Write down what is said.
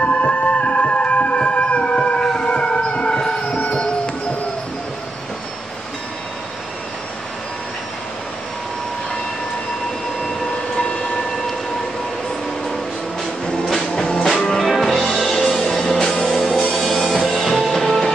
(no speech)